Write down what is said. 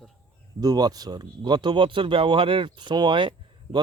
2 বছর। গত বছর ব্যবহারের সময়।